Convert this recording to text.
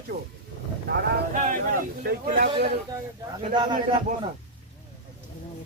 তারা সেই ক্লাবের।